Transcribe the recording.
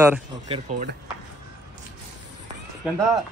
Okay report. کہندا۔